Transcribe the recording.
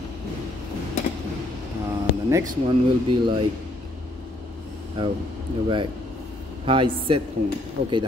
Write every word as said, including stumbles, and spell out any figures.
Uh, the next one will be like, oh, go back, high set point. Okay, the